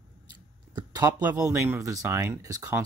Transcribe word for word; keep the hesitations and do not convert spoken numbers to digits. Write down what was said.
The top level name of the design is